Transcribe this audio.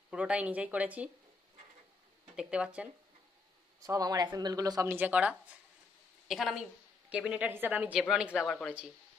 পুরোটাই নিজেই করেছি, দেখতে পাচ্ছেন সব আমার অ্যাসেম্বলগুলো সব নিজে করা। এখানে আমি ক্যাবিনেটার হিসাবে আমি জেব্রনিক্স ব্যবহার করেছি।